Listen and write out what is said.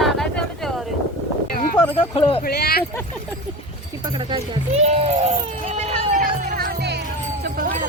पोरगं खुळं. पकडा काय.